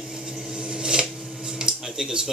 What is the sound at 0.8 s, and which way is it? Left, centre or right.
Filing, right.